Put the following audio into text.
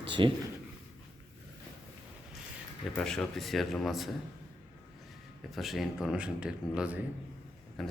এপাশে official room আছে, এপাশে ইনফরমেশন টেকনোলজি, এখানে।